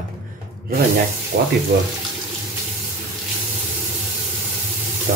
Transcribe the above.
Rất là nhanh, quá tuyệt vời.